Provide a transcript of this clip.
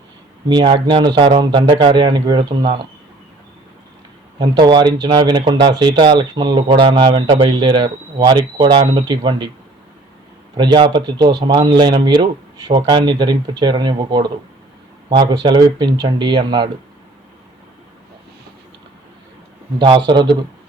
మీ ఆజ్ఞానుసారం దండకార్యానికి వెడుతున్నాను. ఎంత వారించినా వినకుండా సీతా లక్ష్మణులు కూడా నా వెంట బయలుదేరారు. వారికి కూడా అనుమతి ఇవ్వండి. ప్రజాపతితో సమానులైన మీరు శోకాన్ని ధరింపు చేరనివ్వకూడదు. మాకు సెలవిప్పించండి అన్నాడు. దాశరథుడు.